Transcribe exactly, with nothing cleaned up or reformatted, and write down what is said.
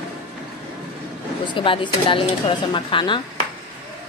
उसके बाद इसमें डालेंगे थोड़ा सा मखाना।